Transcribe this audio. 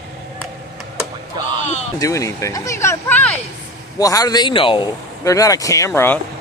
Oh my God. Do anything. I thought you got a prize. Well, how do they know? They're not a camera.